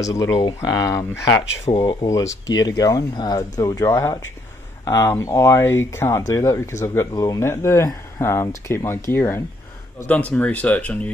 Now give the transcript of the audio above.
There's a little hatch for all his gear to go in, little dry hatch. I can't do that because I've got the little net there to keep my gear in. I've done some research on